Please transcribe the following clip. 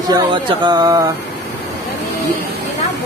Siyaw at saka.